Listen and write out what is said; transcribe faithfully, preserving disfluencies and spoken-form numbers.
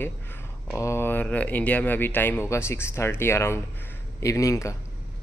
और इंडिया में अभी टाइम होगा six thirty around evening का।